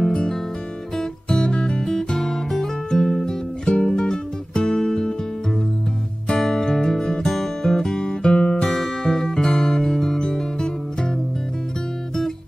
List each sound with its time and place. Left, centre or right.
1.4 s music: left
1.8 s music: centre
2.9 s guitar: centre
3.6 s music: left
6.4 s music: centre
8.1 s music: left
8.6 s music: centre